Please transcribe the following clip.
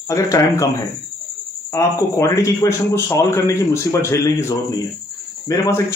अगर टाइम कम है, आपको क्वाड्रेटिक इक्वेशन को सॉल्व करने की मुसीबत झेलने की जरूरत नहीं है। मेरे पास एक